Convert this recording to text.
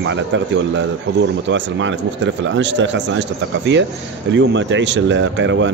على التغطية والحضور المتواصل معنا في مختلف الأنشطة، خاصة الأنشطة الثقافية. اليوم تعيش القيروان.